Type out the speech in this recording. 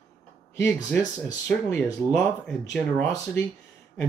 He exists as certainly as love and generosity and